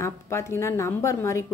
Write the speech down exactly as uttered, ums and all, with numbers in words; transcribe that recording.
அப்போ பார்த்தீங்கன்னா நம்பர் மாதிரி.